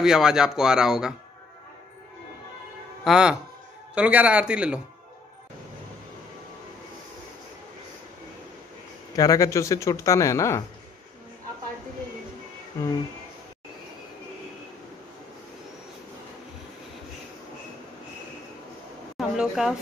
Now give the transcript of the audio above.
भी आवाज़ आपको आ रहा होगा। हाँ चलो क्या आरती ले लो। क्यारा का चोट से छूटता नहीं है ना। आप आरती ले लीजिए। हम लोग का।